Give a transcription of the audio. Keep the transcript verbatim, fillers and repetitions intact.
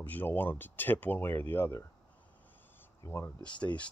You don't want them to tip one way or the other. You want them to stay